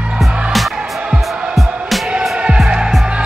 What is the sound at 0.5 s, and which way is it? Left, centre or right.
Music, centre.